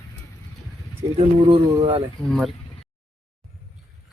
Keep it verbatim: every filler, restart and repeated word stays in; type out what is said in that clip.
తింటే నూరు ఊరు ఊరాలి. మరి.